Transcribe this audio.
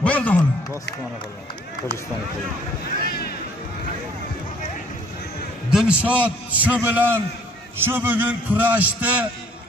Bo'ldi xola. Bosqona polvon. Tojikiston polvon. Dilshod shu bilan shu bugun kurashdi.